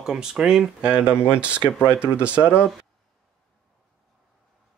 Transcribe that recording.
Welcome screen, and I'm going to skip right through the setup.